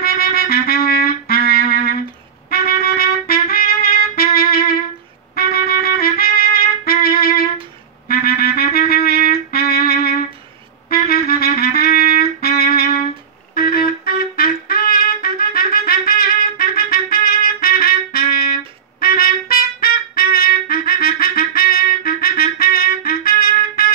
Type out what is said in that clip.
(no speech)